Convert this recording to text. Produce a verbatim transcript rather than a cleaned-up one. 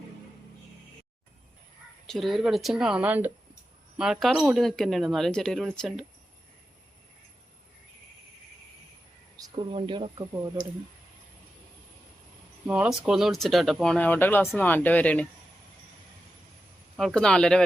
ചെറിയൊരു വെളിച്ചം കാണാണ്ട്. മഴക്കാറ് മൂടി നിൽക്കുന്നുണ്ട്, എന്നാലും ചെറിയൊരു വെളിച്ചമുണ്ട്. സ്കൂൾ വണ്ടികളൊക്കെ പോകൽ തുടങ്ങി. മോളെ സ്കൂളിൽ നിന്ന് വിളിച്ചിട്ടാട്ടോ പോണേ. അവളുടെ ക്ലാസ് നാലര വരെയാണ്. അവൾക്ക് നാലര വരെ.